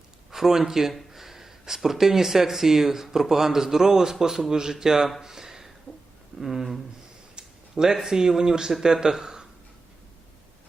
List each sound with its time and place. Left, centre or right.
0.3 s a man's voice: centre
5.2 s a sound: centre
6.4 s speech: centre